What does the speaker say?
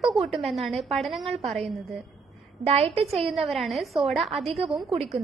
കൂട്ടുമെന്നാണ് പഠനങ്ങൾ പറയുന്നത്. ഡയറ്റ് ചെയ്യുന്നവരാണ് സോഡ അധികവും കുടിക്കുന്നത്.